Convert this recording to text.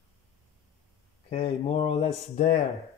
Okay, more or less there.